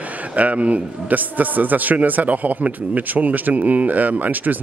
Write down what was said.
Das Schöne ist halt auch mit schon bestimmten Anstößen.